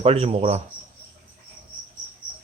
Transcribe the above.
빨리 좀 먹어라.